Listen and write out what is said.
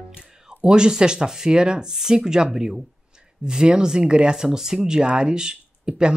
Hoje, sexta-feira, 5 de abril, Vênus ingressa no signo de Áries e